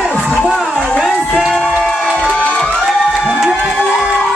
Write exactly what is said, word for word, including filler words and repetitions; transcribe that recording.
Wow, Wednesday!